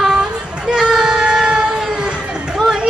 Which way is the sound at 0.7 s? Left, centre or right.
Centre.